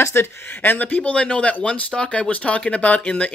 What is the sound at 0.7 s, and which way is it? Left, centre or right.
Speech, left.